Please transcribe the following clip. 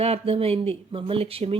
అర్థమైంది. మమ్మల్ని క్షమించు.